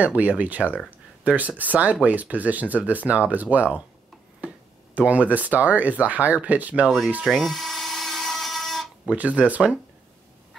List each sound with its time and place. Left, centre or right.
0.0 s speech: right
4.9 s speech: right
7.2 s dental drill: centre
9.0 s speech: right